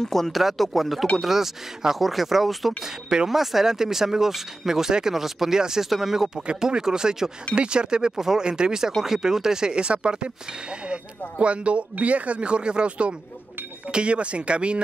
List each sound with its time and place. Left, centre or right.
0.0 s speech: centre
0.3 s speech: centre
2.8 s speech: centre
3.3 s speech: centre; by 14.8 s right